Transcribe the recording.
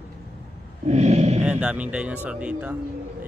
Ayan, daming dinosaur dito.